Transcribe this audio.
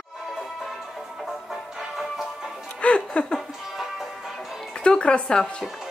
Кто красавчик?